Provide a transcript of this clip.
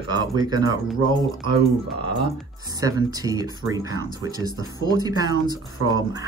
We're gonna roll over £73, which is the £40 from